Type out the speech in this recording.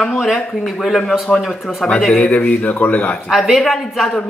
Amore, quindi quello è il mio sogno, perché lo sapete che Mantenetevi collegati. Aver realizzato il